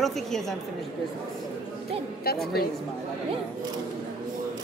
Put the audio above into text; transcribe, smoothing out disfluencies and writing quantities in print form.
Don't think he has unfinished business. Good. That's good. I'm reading his mind. I don't know.